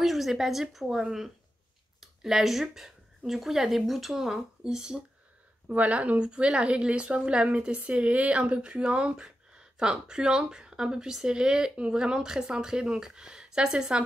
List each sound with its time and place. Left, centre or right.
0.0 s speech: centre
4.2 s speech: centre
5.7 s speech: right
6.2 s a woman's voice: right
9.1 s a woman's voice: centre